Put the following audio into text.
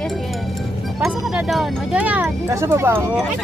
Sige. Pasok ka na doon. O, Joya. Kasa pa ba ako?